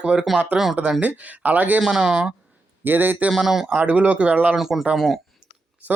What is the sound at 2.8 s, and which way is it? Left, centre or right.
Speech, right.